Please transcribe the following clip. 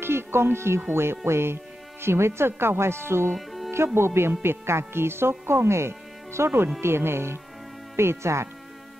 去讲虚浮的话，想欲做教法师，却无明白家己所讲的、所论定的。8节。